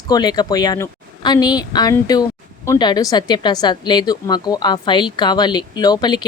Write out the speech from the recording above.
తెలుసుకోలేకపోయాను అని అంటూ ఉంటాడు సత్యప్రసాద్. లేదు, మాకు ఆ ఫైల్ కావాలి, లోపలికి.